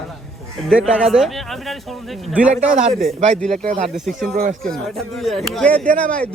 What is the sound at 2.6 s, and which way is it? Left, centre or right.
Speech, centre.